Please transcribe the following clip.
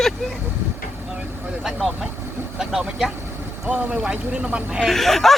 สักดอกไหมสักดอกไหมจ๊ะ โอ้ไม่ไหวช่วงนี้น้ำมันแพง